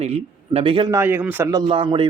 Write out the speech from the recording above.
நபிகள் நாயகம் ஸல்லல்லாஹு அலைஹி.